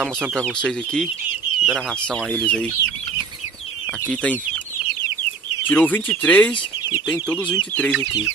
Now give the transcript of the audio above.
Tá mostrando pra vocês aqui, dar a ração a eles aí. Aqui tem, tirou 23 e tem todos os 23 aqui.